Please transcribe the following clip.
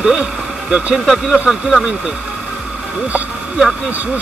De 80 kilos tranquilamente. ¡Hostia, qué susto!